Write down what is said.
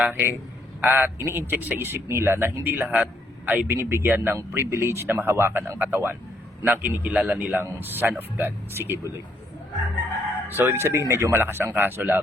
At ini-inject sa isip nila na hindi lahat ay binibigyan ng privilege na mahawakan ang katawan ng kinikilala nilang Son of God, si Quiboloy. So, ibig sabihin, medyo malakas ang kaso.